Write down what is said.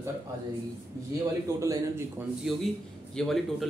कर आ जाएगी। ये वाली टोटल एनर्जी कौन सी होगी, ये वाली टोटल।